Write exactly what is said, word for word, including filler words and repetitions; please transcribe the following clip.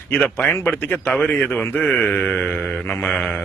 இதை பயன்படுத்திக்க தவறியது வந்து நம்ம.